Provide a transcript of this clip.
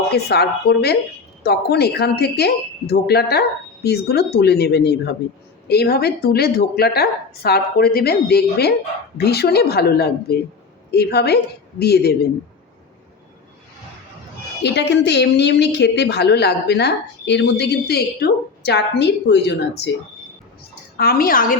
কাউকে সার্ভ করবেন তখন এখান থেকে ধোকলাটা পিসগুলো তুলে নেবেন। এইভাবে এইভাবে তুলে ধোকলাটা সার্ভ করে দেবেন, দেখবেন ভীষণই ভালো লাগবে। এইভাবে দিয়ে দেবেন। এটা কিন্তু এমনি এমনি খেতে ভালো লাগবে না, এর মধ্যে কিন্তু একটু চাটনির প্রয়োজন আছে। আমি আগে।